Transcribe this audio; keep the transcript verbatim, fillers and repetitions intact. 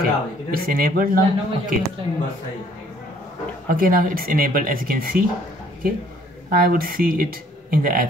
Okay, it's enabled now. Okay. Okay, now it's enabled, as you can see. Okay, I would see it in the app.